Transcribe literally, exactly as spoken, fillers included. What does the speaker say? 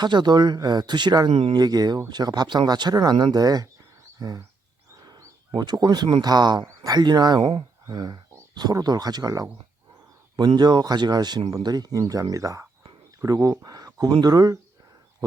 사저들 예, 드시라는 얘기예요. 제가 밥상 다 차려놨는데 예, 뭐 조금 있으면 다 난리 나요. 예, 서로들 가져가려고. 먼저 가져가시는 분들이 임자입니다. 그리고 그분들을.